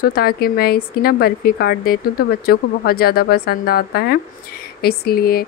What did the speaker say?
ताकि मैं इसकी ना बर्फ़ी काट देती हूँ तो बच्चों को बहुत ज़्यादा पसंद आता है, इसलिए।